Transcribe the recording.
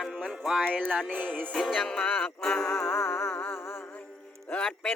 เหมือนควายละหนี้สินยังมากมาย เกิดเป็น